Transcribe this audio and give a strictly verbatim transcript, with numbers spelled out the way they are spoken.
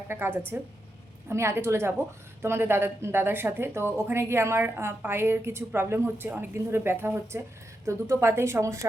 একটা কাজ আছে, আমি আগে চলে যাব তোমাদের দাদা দাদার সাথে। তো ওখানে গিয়ে আমার পায়ের কিছু প্রবলেম হচ্ছে, অনেকদিন ধরে ব্যথা হচ্ছে, তো দুটো পাতেই সমস্যা।